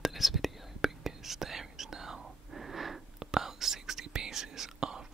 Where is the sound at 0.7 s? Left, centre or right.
Right.